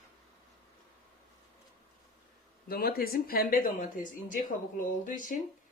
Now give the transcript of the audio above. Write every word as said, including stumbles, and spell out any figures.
Domatesim pembe domates, ince kabuklu olduğu için.